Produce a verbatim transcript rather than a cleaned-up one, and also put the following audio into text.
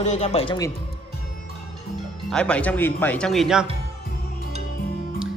Đi cho em bảy trăm nghìn. Đấy, bảy trăm nghìn, bảy trăm nghìn nhá.